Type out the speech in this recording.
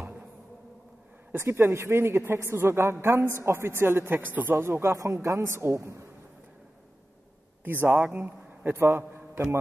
Es gibt ja nicht wenige Texte, sogar ganz offizielle Texte, sogar von ganz oben, die sagen, etwa, wenn man